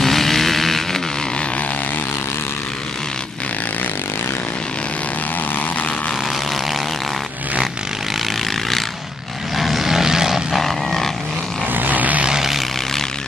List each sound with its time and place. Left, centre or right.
0.0 s vehicle: centre
9.6 s vehicle: centre
10.5 s vehicle: centre
11.7 s vehicle: right
12.3 s vehicle: centre